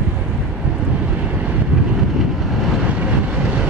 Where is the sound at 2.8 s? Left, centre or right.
Centre.